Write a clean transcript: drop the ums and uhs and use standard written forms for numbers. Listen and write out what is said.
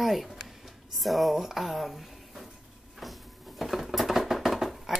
So, I